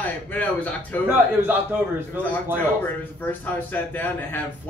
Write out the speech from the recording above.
No, it was October. No, it was October. It was October. It was the first time I sat down to have.